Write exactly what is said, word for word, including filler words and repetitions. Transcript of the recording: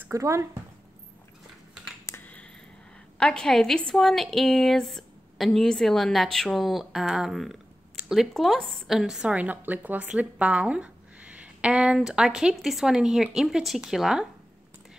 Good one. Okay, this one is a New Zealand natural um, lip gloss, and sorry, not lip gloss, lip balm. And I keep this one in here in particular.